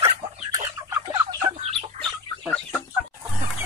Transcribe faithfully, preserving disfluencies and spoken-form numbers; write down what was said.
(no speech)